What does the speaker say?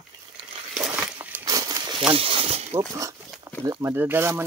Yan. Oop. Madadala man.